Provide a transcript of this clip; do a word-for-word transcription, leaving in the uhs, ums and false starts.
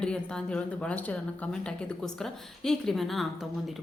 ಅಂತ ಅಂದು ಹೇಳೊಂದು ಭಾಳಷ್ಟು ಜನ ಕಮೆಂಟ್ ಹಾಕಿದ್ದಕ್ಕೋಸ್ಕರ ಈ ಕ್ರೀಮನ್ನು ನಾನು ತೊಗೊಂಬಂದಿಟ್ಟು.